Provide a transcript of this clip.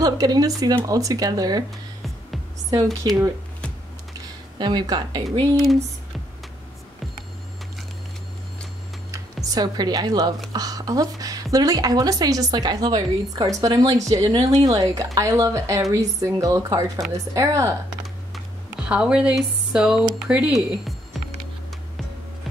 Love getting to see them all together. So cute. Then we've got Irene's. So pretty. I love, literally, I want to say just like I love Irene's cards, but I'm like genuinely like I love every single card from this era. How are they so pretty?